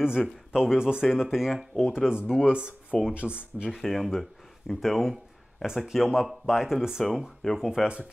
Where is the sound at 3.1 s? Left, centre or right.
Right.